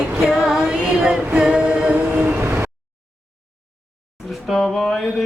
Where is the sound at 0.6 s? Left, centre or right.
Centre.